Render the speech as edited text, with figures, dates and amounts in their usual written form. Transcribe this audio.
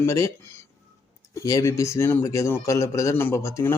மாதிரி ஏபிபிசிலையும் நம்மளுக்கு எதுவும் உட்காரல பிரதர். நம்ம பார்த்தீங்கன்னா.